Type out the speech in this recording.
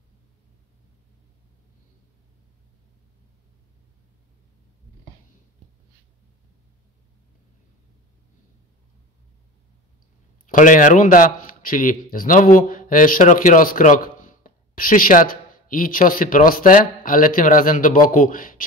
Kolejna runda, czyli znowu szeroki rozkrok, przysiad i ciosy proste, ale tym razem do boku.